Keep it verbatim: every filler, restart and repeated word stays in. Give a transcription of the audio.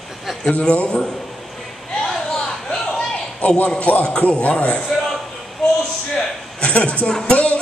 Is it over? Oh, one o'clock. Cool. All right. Bullshit. It's a bullshit.